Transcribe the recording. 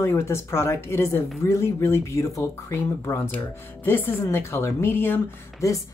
With this product, it is a really, really beautiful cream bronzer. This is in the color medium. This